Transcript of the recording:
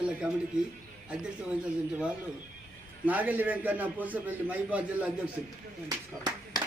కమిటీకి అధ్యక్షత వహించాల్సిన వాళ్ళు నాగల్లి వెంకన్న, పూసపల్లి, మహిబాద్ జిల్లా అధ్యక్షులు.